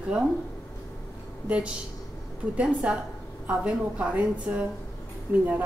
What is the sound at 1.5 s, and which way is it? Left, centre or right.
A woman's voice, centre.